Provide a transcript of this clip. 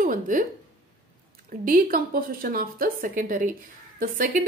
வந்து decomposition of the secondary. The secondary.